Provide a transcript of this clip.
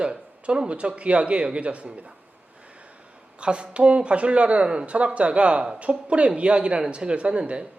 저는 무척 귀하게 여겨졌습니다. 가스통 바슐라르라는 철학자가 촛불의 미학이라는 책을 썼는데,